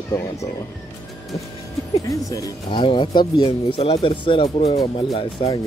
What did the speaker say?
Toma, toma. ¿En serio? Ah, no estás viendo. Esa es la tercera prueba más la de sangre.